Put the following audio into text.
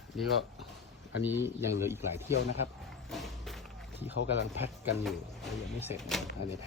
นี่ก็ อันนี้ยังเหลืออีกหลายเที่ยวนะครับ ที่เขากำลังแพ็คกันอยู่ยังไม่เสร็จนะอันนี้